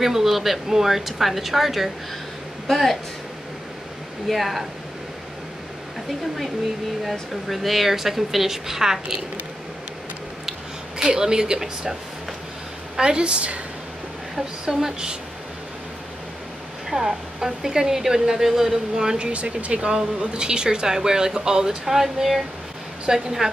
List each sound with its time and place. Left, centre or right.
0.0 s a woman's voice: centre
2.7 s speech: centre
4.3 s speech: centre
7.1 s a woman's voice: centre
11.0 s speech: right
13.0 s speech: right
14.8 s speech: right
16.9 s a woman's voice: centre
19.3 s a woman's voice: right; by 23.5 s centre